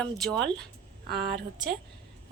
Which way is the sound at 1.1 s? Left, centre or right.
Right.